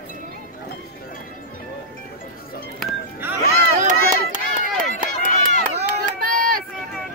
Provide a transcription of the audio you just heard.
Go, Brady, go! Go fast!